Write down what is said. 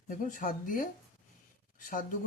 দেখুন, 7 দিয়ে 7 দুগুণ।